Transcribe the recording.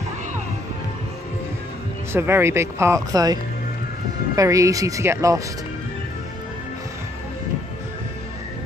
It's a very big park though. Very easy to get lost.